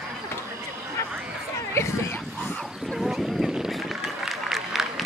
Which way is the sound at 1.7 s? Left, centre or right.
Left.